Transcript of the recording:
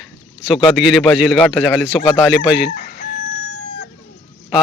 सुखात गेली पाहिजे, घाटाच्या खाली सुखात आली पाहिजे.